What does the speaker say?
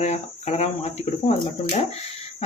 கலராகவும் மாற்றி கொடுக்கும். அது மட்டும் இல்லை.